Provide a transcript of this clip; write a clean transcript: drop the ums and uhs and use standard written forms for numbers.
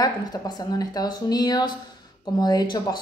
Como está pasando en Estados Unidos, como de hecho pasó.